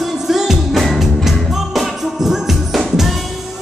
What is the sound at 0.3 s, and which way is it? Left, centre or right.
Music, centre.